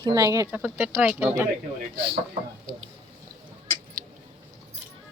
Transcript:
नाही घ्यायचा, फक्त ट्राय केला.